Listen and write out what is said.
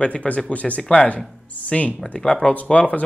Vai ter que fazer curso de reciclagem? Sim, vai ter que ir lá para a autoescola fazer.